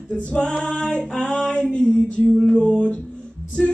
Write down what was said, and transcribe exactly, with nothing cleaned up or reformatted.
That's why I need you, Lord. To